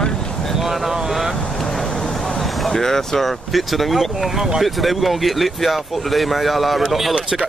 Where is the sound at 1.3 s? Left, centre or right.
Centre.